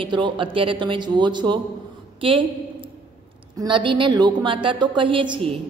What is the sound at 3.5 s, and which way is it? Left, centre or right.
A woman's voice, centre.